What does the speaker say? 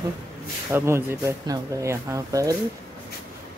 अब मुझे बैठना होगा यहाँ पर।